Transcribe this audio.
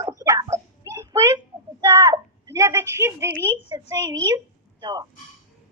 Підписники та глядачі, дивіться це відео.